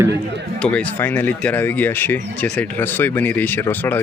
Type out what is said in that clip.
તો guys, finally અત્યારે આવી ગયા છે જે સાઈડ રસોઈ બની રહી છે, રસોડા.